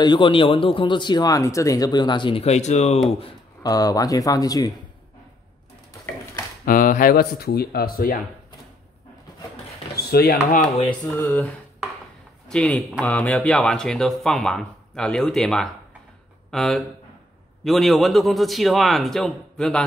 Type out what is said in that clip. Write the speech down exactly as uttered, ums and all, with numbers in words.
如果你有温度控制器的话，你这点就不用担心，你可以就呃完全放进去。呃，还有个是土呃水氧，水氧的话，我也是建议你呃没有必要完全都放完啊，留一点嘛。呃，如果你有温度控制器的话，你就不用担。